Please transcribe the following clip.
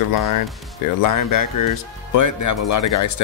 Line, their linebackers, but they have a lot of guys.